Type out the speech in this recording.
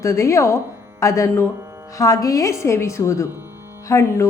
ಅದನ್ನು ಹಾಗೆಯೇ ಸೇವಿಸುವುದು. ಹಣ್ಣು.